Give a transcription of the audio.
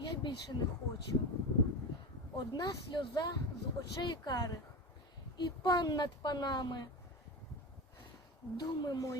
Я більше не хочу. Одна сльоза з очей карих, і пан над панами. Думи мої.